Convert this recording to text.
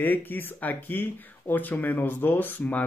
X aquí, 8 menos 2 más